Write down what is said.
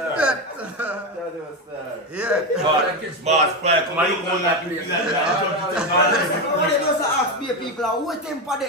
Yeah. Boss, probably come and you go like They just ask me people, what temper?